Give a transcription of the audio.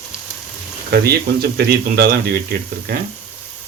கறியை கொஞ்சம் பெரிய துண்டாக தான் இப்படி வெட்டி எடுத்திருக்கேன்.